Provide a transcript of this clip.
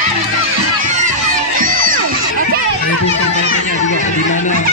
Saya pun tertanya-tanya juga di mana.